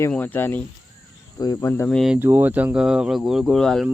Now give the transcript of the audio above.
મોચાની. તો એ પણ તમે જુઓ તો આપણે ગોળ ગોળ હાલમાં.